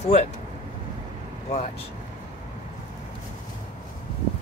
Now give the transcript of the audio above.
Flip. Watch.